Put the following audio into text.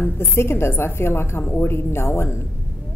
The second is I feel like I'm already known.